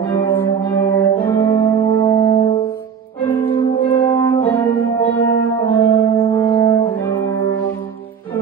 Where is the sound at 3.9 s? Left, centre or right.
Centre.